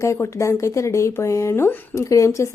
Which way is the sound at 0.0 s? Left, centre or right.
Left.